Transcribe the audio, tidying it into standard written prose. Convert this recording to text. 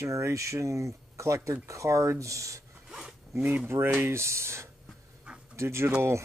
Generation collector cards, knee brace, digital.